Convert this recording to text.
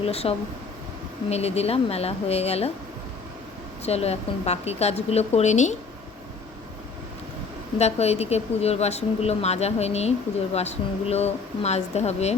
সব মেলে দিলাম, মেলা হয়ে গেল। চলো এখন বাকি কাজগুলো করে নিই। দেখো এইদিকে পুজোর বাসনগুলো মাজা হয়নি, পুজোর বাসনগুলো মাজতে হবে।